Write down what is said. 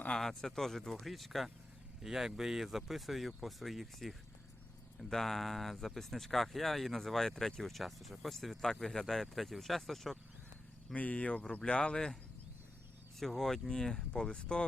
А це теж двохрічка. Я якби її записую по своїх всіх, да, записничках, я її називаю третій участочок. Ось так виглядає третій участочок. Ми її обробляли сьогодні по листові.